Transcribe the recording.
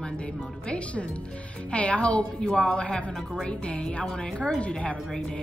Monday Motivation. Hey, I hope you all are having a great day. I want to encourage you to have a great day.